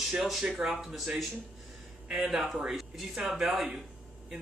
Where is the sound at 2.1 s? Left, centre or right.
Centre.